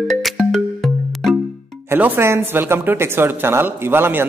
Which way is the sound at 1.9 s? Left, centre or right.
Right.